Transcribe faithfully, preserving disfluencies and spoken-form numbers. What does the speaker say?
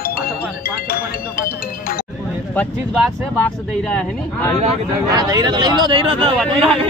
पच्चीस बाक्स है, बाक्स दे रहा है नहीं? दे रहा तो ले लो, दे रहा तो।